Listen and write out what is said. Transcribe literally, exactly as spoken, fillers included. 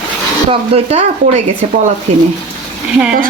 টক দইটা পড়ে গেছে পলিথিনে। হ্যাঁ।